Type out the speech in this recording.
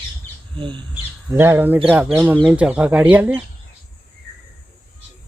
લાડો મિત્રો, આપણે મમ્મીને ચોખા કાઢી આલીએ.